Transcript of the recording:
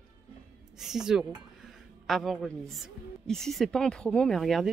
6 € avant remise. Ici, c'est pas en promo, mais regardez.